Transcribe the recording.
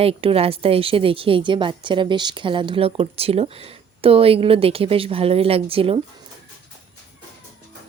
একটু রাস্তায় এসে দেখি এই যে বাচ্চারা বেশ খেলাধুলা করছিল, তো এগুলো দেখে বেশ ভালোই লাগছিল।